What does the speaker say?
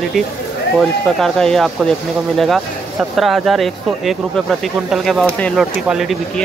और इस प्रकार का ये आपको देखने को मिलेगा। 17,101 रुपये प्रति क्विंटल के भाव से ये लोट की क्वालिटी बिकी है।